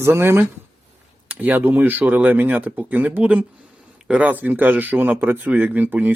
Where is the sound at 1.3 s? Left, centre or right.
Right.